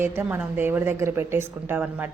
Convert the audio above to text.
అయితే మనం దేవుడి దగ్గర పెట్టేసుకుంటాం అనమాట.